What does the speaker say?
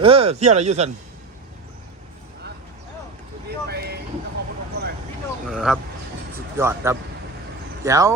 เออเที่ยวอะไรอยู่สัน เออครับ สุดยอดครับ แจ๋ว